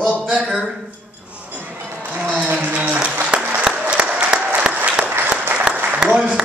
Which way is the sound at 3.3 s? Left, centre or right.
Right.